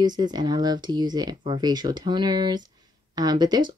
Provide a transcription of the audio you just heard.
Uses, and I love to use it for facial toners. But there's